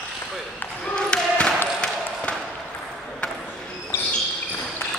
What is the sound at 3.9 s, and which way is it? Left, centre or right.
Basketball bounce, left.